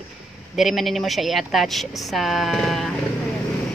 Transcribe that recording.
Diri man nimo siya i-attach sa.